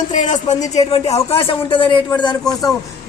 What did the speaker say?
అయినా స్పందించేటువంటి అవకాశం ఉంటుందనేటువంటి దానికోసం.